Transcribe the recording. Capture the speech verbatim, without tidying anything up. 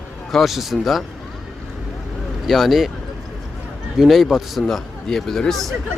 Karşısında, yani güneybatısında diyebiliriz.